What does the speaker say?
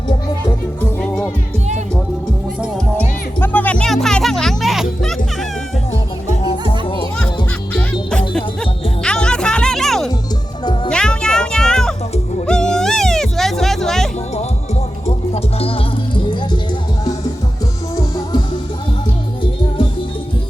มันบ่แม่นแนวไทยทางหลังเด้ เอาเอาเท้าเร็วเร็วยาวยาวยาวอุ้ยสวยสวยสวย